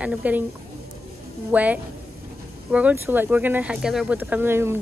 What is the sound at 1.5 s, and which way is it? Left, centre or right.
A woman's voice, centre.